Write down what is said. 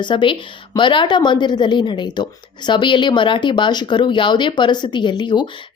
ಸಭೆ ಮರಾಠ ಮಂದಿರದಲ್ಲಿ ನಡೆಯಿತು. ಸಭೆಯಲ್ಲಿ ಮರಾಠಿ ಭಾಷಿಕರು ಯಾವುದೇ ಪರಿಸ್ಥಿತಿಯಲ್ಲಿಯೂ